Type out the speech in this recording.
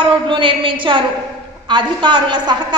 రోడ్లు నిర్మించారు. అధికారుల సహకారం.